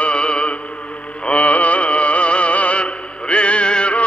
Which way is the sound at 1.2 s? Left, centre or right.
Left.